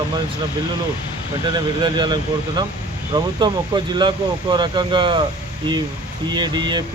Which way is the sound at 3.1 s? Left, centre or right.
Centre.